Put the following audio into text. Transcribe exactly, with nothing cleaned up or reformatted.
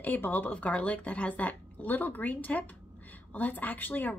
A bulb of garlic that has that little green tip? Well, that's actually a